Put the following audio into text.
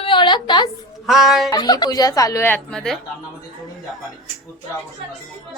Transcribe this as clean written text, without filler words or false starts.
तुम्ही ओळखतास. हाय. आणि ही पूजा चालू आहे आतमध्ये. सोडून द्या पाणी.